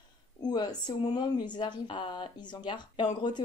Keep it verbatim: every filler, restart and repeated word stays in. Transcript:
Où euh, c'est au moment où ils arrivent à Isengard. Et en gros,